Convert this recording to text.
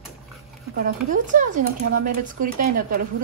だからフルーツ味のキャラメル作りたいんだったらフル